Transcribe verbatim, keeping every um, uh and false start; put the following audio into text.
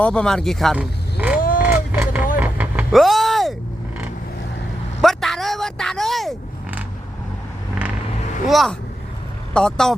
ประมาณกี่คัน โอ้ยแค่จะน้อย เฮ้ย เบิดตาเลยเบิดตาเลย ว้า ต่อต่อ.